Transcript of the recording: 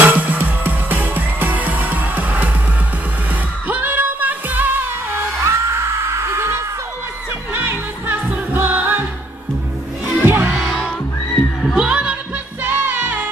Pulling on my girls. It's an SOS tonight, let's have some fun. Yeah. 100%.